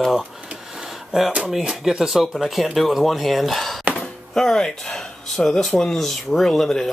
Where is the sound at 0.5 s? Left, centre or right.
Centre.